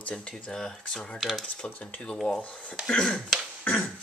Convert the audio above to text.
Into the external hard drive, this plugs into the wall.